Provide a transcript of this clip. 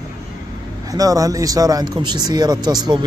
حنا راه الإشارة، عندكم شي سيارة اتصلوا.